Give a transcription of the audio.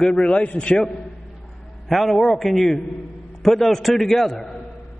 Good relationship. How in the world can you put those two together?